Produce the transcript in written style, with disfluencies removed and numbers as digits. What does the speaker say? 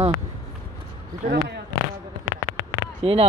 Dito na kayo, tatawagan ko sila. Sino?